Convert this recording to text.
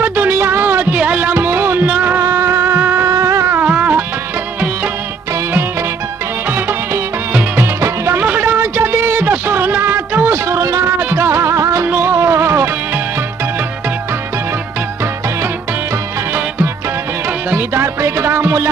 دنیا کې علمونه۔ د مخ ډانچه دې د سرناک او سرناکانو۔ زمیندار پرېږده۔